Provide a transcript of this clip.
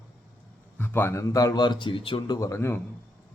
അപ്പൊ അനന്താൾവാർ ചിരിച്ചുകൊണ്ട് പറഞ്ഞു,